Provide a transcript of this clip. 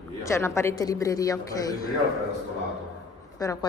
C'è una parete libreria, ok. La parete libreria la fai da sto lato. Però qua.